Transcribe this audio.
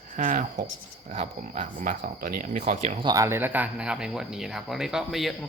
56นะครับผมประมาณ2ตัวนี้มีขอเขียนทั้งสองอันเลยแล้วกันนะครับในงวดนี้นะครับก็เลขก็ไม่เยอะ